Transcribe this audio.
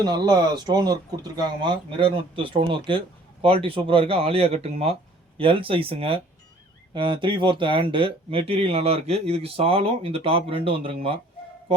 நல்லா stone work கொடுத்துருக்காங்கம்மா. Mirror work, stone work, quality சூப்பராக இருக்குது. ஆலியா கட்டுங்கம்மா. எல் சைஸுங்க. 3/4 ஹேண்டு, மெட்டீரியல் நல்லா இருக்குது. இதுக்கு ஷாலும் இந்த டாப் ரெண்டும் வந்துருங்கம்மா.